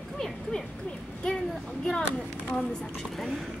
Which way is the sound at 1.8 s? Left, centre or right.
Centre.